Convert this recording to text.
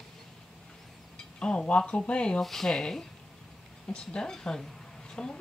Oh, walk away. Okay. It's done, honey. Come over.